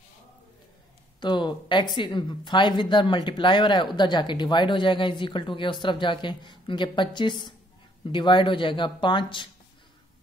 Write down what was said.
तो x 5 इधर multiply हो रहा है, उधर जाके डिवाइड हो जाएगा, is equal to के उस तरफ जाके इनके 25 डिवाइड हो जाएगा 5।